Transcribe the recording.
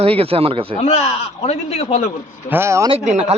হয়ে গেছে আমার কাছে। আমরা অনেকদিন থেকে ফলো করছি। হ্যাঁ, অনেকদিন।